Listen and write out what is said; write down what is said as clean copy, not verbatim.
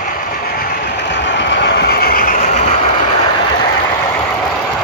(no speech)